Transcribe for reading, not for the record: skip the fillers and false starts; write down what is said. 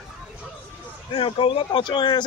Damn, Coach, I thought your ass.